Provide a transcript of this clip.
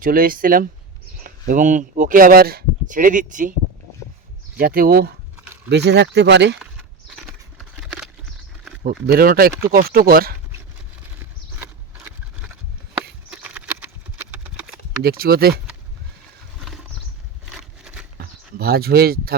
চলে এসেছিলাম এবং ওকে আবার ছেড়ে দিচ্ছি যাতে ও বেঁচে থাকতে পারে। বেরোনোটা একটু কষ্টকর, দেখছি ওতে ভাঁজ হয়ে।